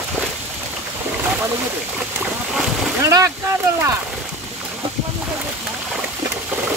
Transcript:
येडा का झाला?